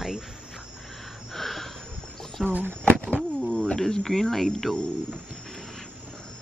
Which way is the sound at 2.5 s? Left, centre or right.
Right.